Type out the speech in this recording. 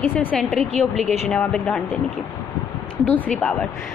सिर्फ सेंटर की ऑब्लिगेशन है वहाँ पे ग्रांट देने की। दूसरी पावर।